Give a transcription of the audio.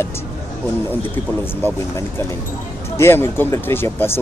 On the people of Zimbabwe in Manicaland. Today I'm with Comrade Treasure Baso.